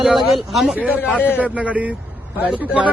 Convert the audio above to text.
लागेल हा मग. पाच सीट आहेत ना गाडीत. गाडी.